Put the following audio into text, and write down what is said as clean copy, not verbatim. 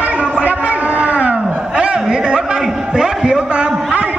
ไปแล้ว สีแดงสีเขียวตาม เอา